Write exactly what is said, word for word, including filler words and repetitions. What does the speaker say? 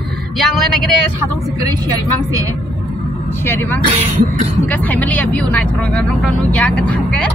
Yang le nagere satung sikre siari mangse siari mangse hingke saimaliya view naithok rok nukya thangke.